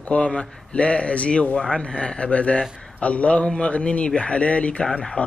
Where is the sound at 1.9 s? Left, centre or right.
Left.